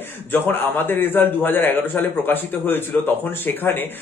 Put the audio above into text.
যখন আমাদের রেজাল্ট 2011 সালে প্রকাশিত হয়েছিল তখন সেখানে